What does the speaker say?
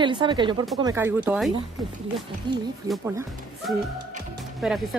Elizabeth, que yo por poco me caigo y todo ahí. Mira, qué frío está aquí, ¿eh? Frío polar. Sí. Pero aquí se